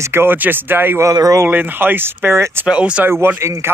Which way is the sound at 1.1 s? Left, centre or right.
Right.